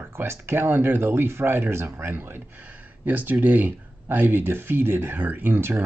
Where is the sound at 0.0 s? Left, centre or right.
Right.